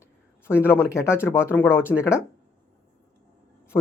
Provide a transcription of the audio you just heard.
So ఇందులో మనకి attached bathroom కూడా వచ్చింది ఇక్కడ. సో.